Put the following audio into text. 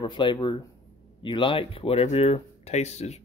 Flavor you like, whatever your taste is.